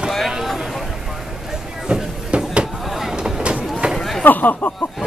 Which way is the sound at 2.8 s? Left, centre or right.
Centre.